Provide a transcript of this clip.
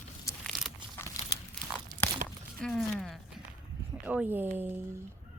Oh yay.